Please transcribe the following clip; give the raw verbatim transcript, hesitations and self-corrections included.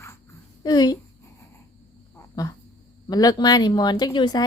เอ้ย อ่ะ มันเลิกมานี่หมอนจักอยู่ไส